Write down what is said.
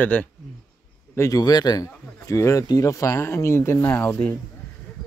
Đây. Đây chú vết này, chủ yếu là tí nó phá như thế nào thì.